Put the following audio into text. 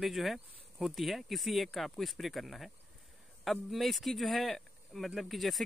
जो है होती है, किसी एक का आपको स्प्रे करना है। अब मैं इसकी जो है मतलब कि जैसे।